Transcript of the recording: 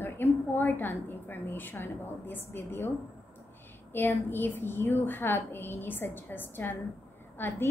Or important information about this video. And if you have any suggestion,